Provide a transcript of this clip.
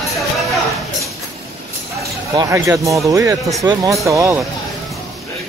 واحد قد موضوعية التصوير مالته واضح.